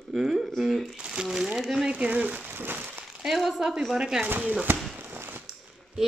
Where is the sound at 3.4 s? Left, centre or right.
Centre.